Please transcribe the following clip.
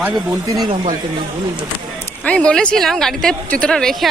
আমি বলতে নেই, বলতে নেই, বলে। আমি বলেছিলাম গাড়িতে জুতোটা রেখে।